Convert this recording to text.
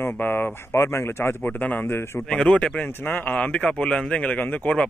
Power பேங்க்கில் charge போட்டு தான் நான் வந்து ஷூட். எங்கள் ரூட் எப்படி இருந்துச்சுன்னா, அம்பிகாபூர்லேருந்து எங்களுக்கு வந்து கோர்பா.